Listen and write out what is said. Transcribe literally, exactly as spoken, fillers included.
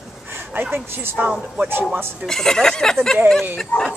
I think she's found what she wants to do for the rest of the day.